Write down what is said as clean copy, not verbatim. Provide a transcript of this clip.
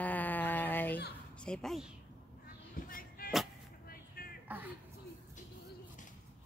Bye. Say bye.